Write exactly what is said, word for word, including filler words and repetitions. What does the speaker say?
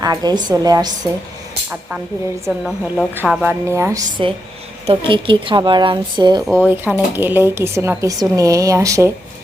আগেই চলে আসছে। আর তানভীরের জন্য হলো খাবার নিয়ে আসছে। তো কি কি খাবার আনছে, ও এখানে গেলেই কিছু না কিছু নিয়েই আসে।